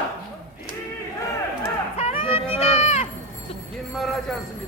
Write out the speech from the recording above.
사랑합니다. 빈말하지 않습니다.